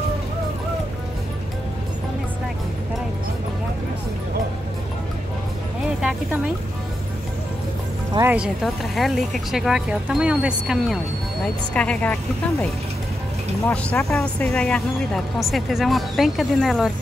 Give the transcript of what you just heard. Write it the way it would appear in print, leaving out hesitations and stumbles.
Esse daqui, peraí, deixa eu ligar aqui. Ei, tá aqui também. Olha, gente, outra relíquia que chegou aqui. Olha o tamanho desse caminhão, gente. Vai descarregar aqui também. Vou mostrar pra vocês aí as novidades. Com certeza é uma penca de Nelore.